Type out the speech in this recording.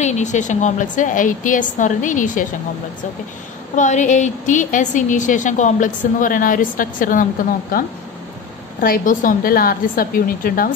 Initiation complex, 80S എന്ന് പറയുന്നത് initiation complex. Okay, അപ്പോൾ ആ ഒരു 80S initiation complex എന്ന് പറയുന്ന ആ ഒരു സ്ട്രക്ചർ നമുക്ക് നോക്കാം. റൈബോസോമിന്റെ large sub unit ഉണ്ടാവും.